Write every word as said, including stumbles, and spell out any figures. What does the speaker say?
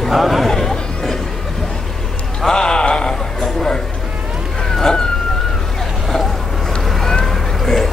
Ah, vakomana.